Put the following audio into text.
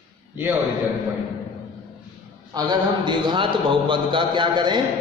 ये origin point. अगर हम द्विघात बहुपद का क्या करें?